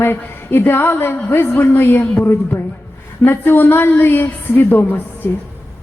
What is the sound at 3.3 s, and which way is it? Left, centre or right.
A woman's voice, left.